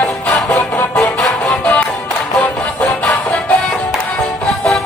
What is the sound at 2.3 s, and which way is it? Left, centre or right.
Music, centre.